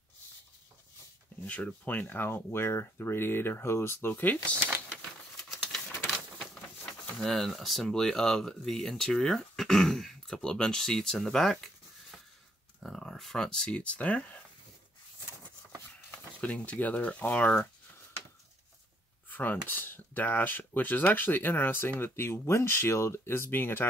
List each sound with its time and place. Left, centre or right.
1.4 s speech: left
2.2 s speech: left
4.2 s speech: left
6.3 s speech: centre
16.1 s speech: left
19.2 s speech: left